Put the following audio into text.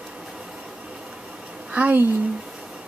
Hi.